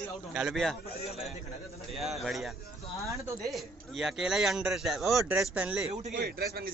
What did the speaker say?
चलो भैया बढ़िया। तो आन तो दे। ये अकेला ही अनड्रेस है। ओ ड्रेस पहन ले। उठ गए। ड्रेस पहन।